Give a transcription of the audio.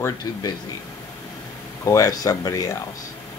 We're too busy. Go ask somebody else.